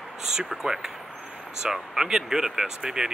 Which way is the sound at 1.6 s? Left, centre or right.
Centre.